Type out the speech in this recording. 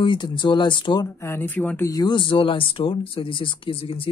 With Xola Store, and if you want to use Xola Store, so this is, as you can see,